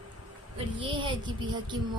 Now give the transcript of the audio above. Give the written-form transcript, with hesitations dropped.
और ये है जी बीहा की।